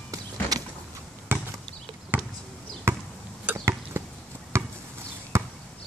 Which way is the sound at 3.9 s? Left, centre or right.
Right.